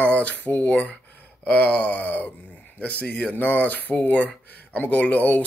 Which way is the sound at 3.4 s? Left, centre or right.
Left.